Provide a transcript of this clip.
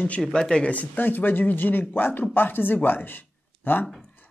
A gente vai pegar esse tanque e vai dividir em quatro partes iguais, tá?